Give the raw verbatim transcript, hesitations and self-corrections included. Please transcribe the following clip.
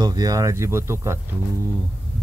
Rodoviária de Botucatu.